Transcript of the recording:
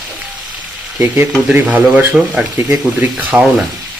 কে কে কুদরি ভালোবাসো আর কে কে কুদরি খাও না?